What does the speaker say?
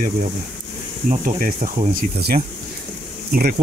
Cuidado, cuidado. No toque a estas jovencitas, ¿ya?